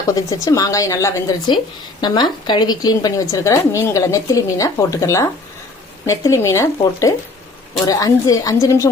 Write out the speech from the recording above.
கொதிச்சிருச்சு, மாங்காய் நல்லா வெந்துருச்சு. நம்ம கழுவி க்ளீன் பண்ணி வச்சுருக்கிற மீன்களை, நெத்திலி மீனை போட்டுக்கலாம். நெத்திலி மீனை போட்டு ஒரு 5 நிமிஷம்.